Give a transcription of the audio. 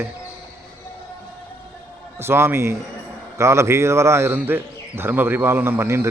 சுவாமி காலபைரவராக இருந்து தர்ம பரிபாலனம் பண்ணிட்டு.